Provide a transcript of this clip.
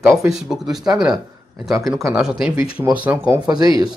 O Facebook do Instagram. Então aqui no canal já tem vídeo que mostrando como fazer isso.